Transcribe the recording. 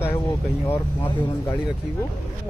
है वो कहीं और वहाँ पे उन्होंने गाड़ी रखी वो।